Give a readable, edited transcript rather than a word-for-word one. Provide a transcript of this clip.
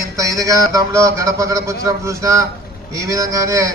ఇంత ఇదిగా గతంలో గడప గడప వచ్చినప్పుడు చూసినా ఈ విధంగానే.